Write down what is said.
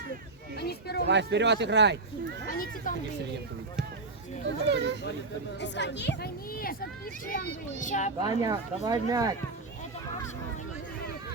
Они с первого. Давай, вперед играй. Они титан выиграли. Конечно, Даня, давай мяч.